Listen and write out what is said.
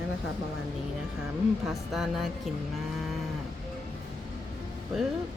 นะคะประมาณนี้นะคะพาสต้าน่ากินมาก ปึ๊บ